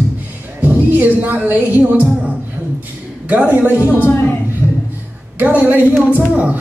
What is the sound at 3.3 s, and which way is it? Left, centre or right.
Speech, right.